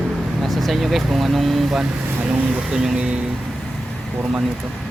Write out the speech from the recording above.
Nasa sa inyo guys kung anong gusto nyong i-forma nito.